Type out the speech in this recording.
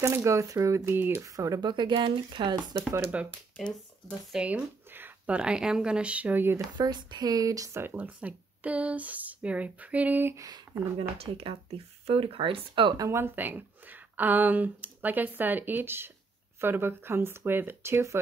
Gonna go through the photobook again because the photobook is the same, but I am gonna show you the first page. So it looks like this, very pretty. And I'm gonna take out the photocards. Oh, and one thing, like I said, each photobook comes with two.